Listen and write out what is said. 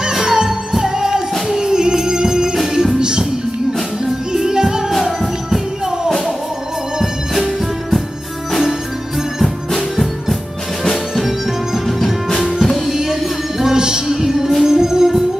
的心是有影响。当然我是有。